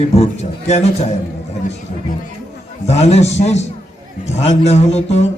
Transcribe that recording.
Vote চাই। কেন চাই আমরা ধানের শীষের ভোট? ধানের শীষ, ধান না হলে তো।